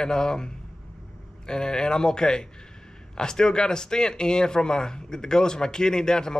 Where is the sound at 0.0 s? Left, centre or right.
Centre.